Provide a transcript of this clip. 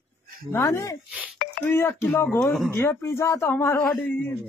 नानी तू 1 किलो घी पी जा तो हमारे वाड़ी।